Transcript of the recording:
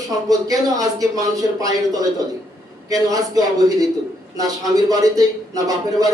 সম্পদ কেন আজকে মানুষের পায়ের তলে তলে, কেন আজকে অবহেলিত? না স্বামীর বাড়িতে, না বাপের বাড়িতে।